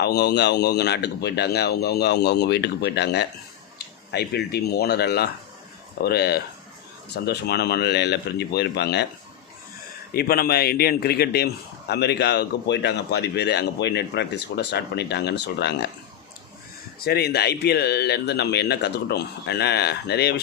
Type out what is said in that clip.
அவங்கவுங்க அவங்கவுங்க நாட்டுக்கு போயிட்டாங்க, அவங்கவுங்க அவங்கவுங்க வீட்டுக்கு போயிட்டாங்க. ஐபிஎல் டீம் ஓனரெல்லாம் ஒரு சந்தோஷமான மனநிலையில் பிரிஞ்சு போயிருப்பாங்க. இப்போ நம்ம Indian cricket team அமெரிக்காவுக்கு போயிட்டாங்க. பாதி பேர் அங்கே போய் நெட் ப்ராக்டிஸ் கூட ஸ்டார்ட் பண்ணிட்டாங்கன்னு சொல்கிறாங்க. சரி, இந்த ஐபிஎல்லேருந்து நம்ம என்ன கற்றுக்கிட்டோம்? ஏன்னா நிறைய விஷயம்.